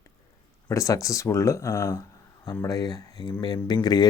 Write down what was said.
ഇവിടെ സക്സസ്ഫുള്ള് നമ്മുടെ MPIN create.